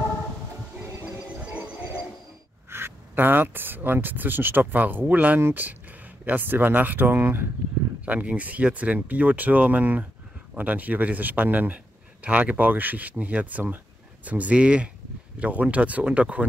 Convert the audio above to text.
Start und Zwischenstopp war Ruhland, erste Übernachtung, dann ging es hier zu den Biotürmen und dann hier über diese spannenden Tagebaugeschichten hier zum See, wieder runter zur Unterkunft.